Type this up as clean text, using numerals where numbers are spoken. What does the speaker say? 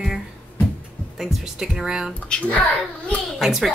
Thanks for sticking around. Thanks for